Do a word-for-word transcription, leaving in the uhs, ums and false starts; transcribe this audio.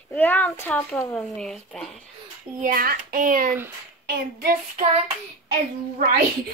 We're on top of Amir's bed. Yeah, and and this gun is right.